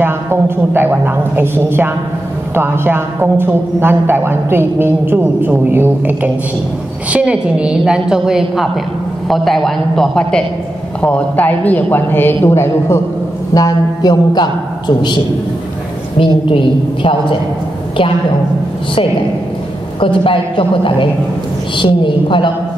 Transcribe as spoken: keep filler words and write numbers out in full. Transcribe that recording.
讲出台湾人的心声，大声讲出咱台湾对民主自由的坚持。新的一年，咱做伙拍拼，予台湾大发展，予台美的关系愈来愈好。咱勇敢自信，面对挑战，走向世界。阁一摆祝福大家新年快乐！